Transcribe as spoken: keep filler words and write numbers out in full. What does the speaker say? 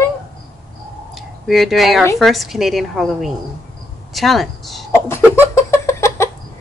We are doing our first Canadian Halloween challenge. Oh.